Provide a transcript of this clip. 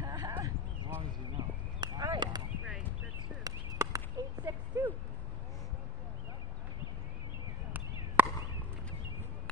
As long as you know. All right. Right, that's true. 8-6-2.